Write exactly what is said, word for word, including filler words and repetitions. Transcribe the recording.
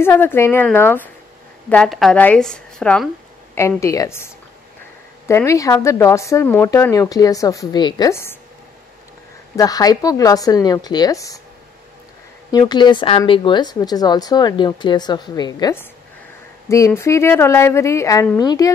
These are the cranial nerve that arise from N T S. Then we have the dorsal motor nucleus of vagus, the hypoglossal nucleus, nucleus ambiguus, which is also a nucleus of vagus, the inferior olivary and medial